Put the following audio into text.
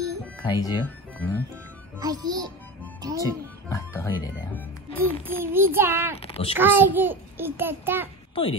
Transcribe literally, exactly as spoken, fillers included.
怪獣？うん。あひ。ち、あ、トイレだよ。じじみじゃん。おしっこする。怪獣いたた。トイレ。